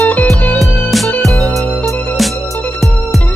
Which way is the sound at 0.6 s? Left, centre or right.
Centre.